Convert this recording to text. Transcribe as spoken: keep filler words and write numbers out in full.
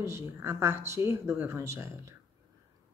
Hoje, a partir do Evangelho.